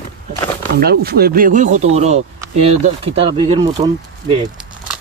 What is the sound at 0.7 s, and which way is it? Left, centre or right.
Chopping, right.